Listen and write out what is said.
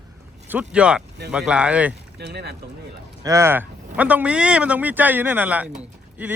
สุดยอดบักหลาเอ้ย หนึ่งในนั้นตรงนี้แหละ เออ มันต้องมีใจอยู่ในนั้นล่ะ ไม่มี อีหลี